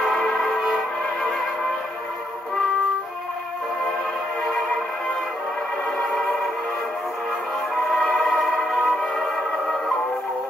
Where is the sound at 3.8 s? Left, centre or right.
Centre.